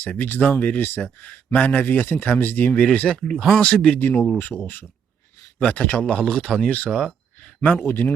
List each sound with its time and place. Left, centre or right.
0.2 s speech: left
2.8 s speech: centre
3.2 s speech: centre
3.6 s speech: centre
4.4 s speech: left
5.5 s speech: left
6.7 s speech: left
6.9 s a sound: centre
7.6 s speech: left